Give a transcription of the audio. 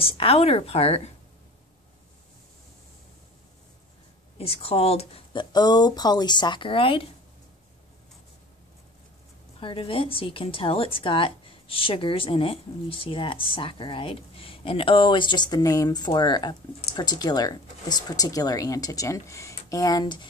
This outer part is called the O polysaccharide part of it, so you can tell it's got sugars in it when you see that saccharide. And O is just the name for this particular antigen. And